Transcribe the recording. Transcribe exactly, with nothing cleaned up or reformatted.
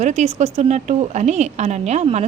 తీసుకొస్తున్నట్టు అని అనన్య మనసు.